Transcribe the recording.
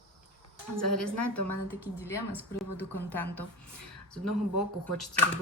Взагалі, знаєте, у мене такі дилеми з приводу контенту. З одного боку, хочеться робити.